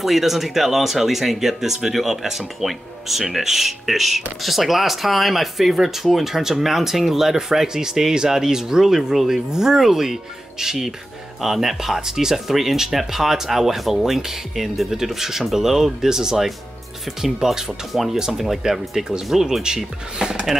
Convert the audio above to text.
Hopefully it doesn't take that long, so at least I can get this video up at some point soonish. Ish. Just like last time, my favorite tool in terms of mounting ladder frags these days are these really, really, really cheap net pots. These are 3-inch net pots. I will have a link in the video description below. This is like 15 bucks for 20 or something like that. Ridiculous. Really, really cheap. And